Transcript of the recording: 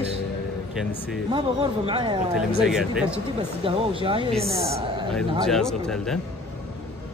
Kendisi otelimize geldi. Biz ayrılacağız otelden.